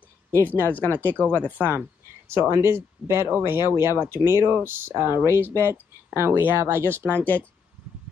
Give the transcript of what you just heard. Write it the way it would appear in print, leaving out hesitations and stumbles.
If not, it's gonna take over the farm. So on this bed over here, we have a tomatoes raised bed, and we have, I just planted.